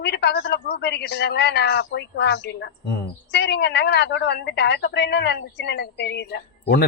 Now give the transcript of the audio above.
வீடு பக்கத்துல ப்ளூபெரி கிட்டதாங்க, நான் போய்க்குவேன் அப்படின்னா. சரிங்க நாங்க நான் அதோட வந்துட்டேன். அதுக்கப்புறம் என்ன நடந்துச்சுன்னு எனக்கு தெரியல. ஒன்றும்.